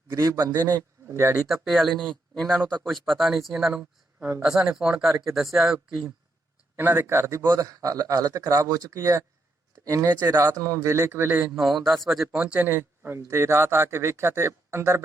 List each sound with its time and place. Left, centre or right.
0.1 s speech: right
0.4 s a man's voice: right
1.0 s speech: right
1.5 s speech: centre
4.2 s speech: right
4.4 s speech: centre
6.7 s speech: right
7.6 s speech: right
10.1 s a man's voice: right
10.6 s speech: right
11.5 s speech: centre
12.5 s speech: right
13.1 s speech: right